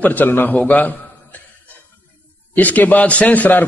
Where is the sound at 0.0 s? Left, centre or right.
Left.